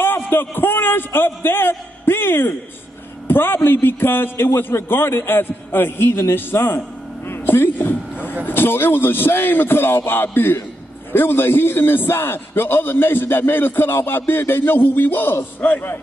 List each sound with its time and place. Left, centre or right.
0.0 s a man's voice: left